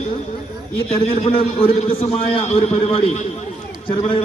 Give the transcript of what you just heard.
ഈ തെരഞ്ഞെടുപ്പിലും ഒരു വ്യത്യസ്തമായ ഒരു പരിപാടി ചെറുപുഴ.